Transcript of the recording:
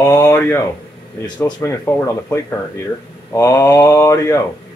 Audio. And you're still swinging forward on the plate current meter. Audio.